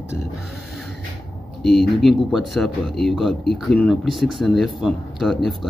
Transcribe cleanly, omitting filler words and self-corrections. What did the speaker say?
E nou gen gwoup WhatsApp e ou kapab ekri nou nan +509 49.